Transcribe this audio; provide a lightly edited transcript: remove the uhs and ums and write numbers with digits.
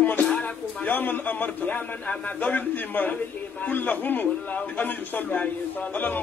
Ya man amarta. Ya man amarta. Zawil iman. Kullahum bi an yusallu ala.